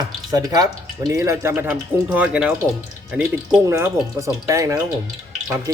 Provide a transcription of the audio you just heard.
สวัสดีครับ วันนี้เราจะมาทำกุ้งทอดกันนะครับผม อันนี้เป็นกุ้งนะครับผมผสมแป้งนะครับผมความเข้ม